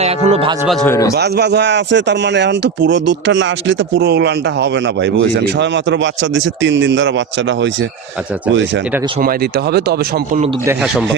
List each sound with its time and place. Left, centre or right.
0.0 s speech: right
0.7 s speech: centre
1.1 s speech: right